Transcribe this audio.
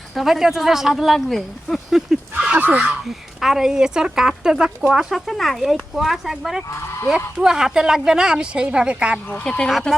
তবে তো এঁচোড়ের স্বাদ লাগবে। আর এই এঁচোড় কাটতে যা কষ আছে না, এই কষ একবারে একটু হাতে লাগবে না, আমি সেইভাবে কাটবো। খেতে গেলে তো।